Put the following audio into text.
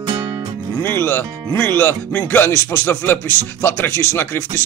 Μίλα, μίλα, μην κάνεις πως δεν βλέπεις. Θα τρέχεις να κρυφτείς.